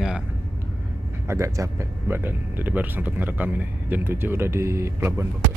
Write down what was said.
Ya, agak capek badan, jadi baru sempat ngerekam ini. Jam 7 udah di Pelabuhan Bakauheni.